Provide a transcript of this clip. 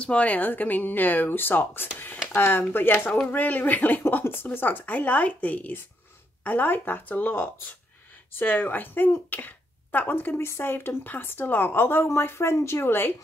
Morning and there's going to be no socks. But yes, I would really, really want some socks. I like these. I like that a lot. So I think that one's going to be saved and passed along. Although my friend Julie,